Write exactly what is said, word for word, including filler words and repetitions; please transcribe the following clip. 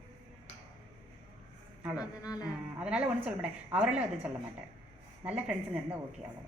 அவ்வளோ. அதனால. அதனால ஒன்றும் சொல்ல மாட்டேன். அவரெல்லாம் எதுவும் சொல்ல மாட்டார். நல்ல ஃப்ரெண்ட்ஸுங்க இருந்தால் ஓகே, அவ்வளோ.